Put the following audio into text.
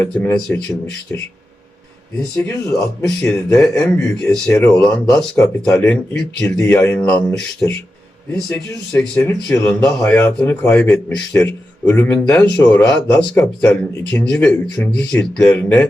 Yönetimine seçilmiştir. 1867'de en büyük eseri olan Das Kapital'in ilk cildi yayınlanmıştır. 1883 yılında hayatını kaybetmiştir. Ölümünden sonra Das Kapital'in ikinci ve üçüncü ciltlerini